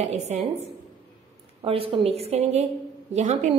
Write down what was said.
Essence और इसको mix करेंगे। यहाँ पे।